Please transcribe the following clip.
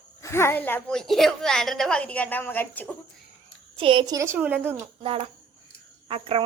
അതല്ല പോയി. സാൻഡറിന്റെ പകുതി കണ്ട അമ്മ കടിച്ചു. ചേച്ചിയുടെ ശൂലം തിന്നു. എന്താടാ അക്രമം.